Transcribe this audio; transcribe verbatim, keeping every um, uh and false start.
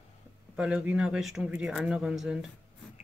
Ballerina-Richtung, wie die anderen sind.